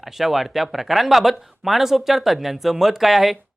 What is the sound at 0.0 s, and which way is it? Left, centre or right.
Speech, centre.